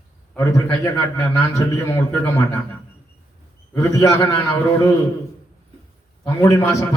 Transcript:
அவர் இப்படி கையை காட்டினார். நான் சொல்லியும் அவங்க கேட்க மாட்டாங்க. இறுதியாக நான் அவரோடு பங்குனி மாதம்.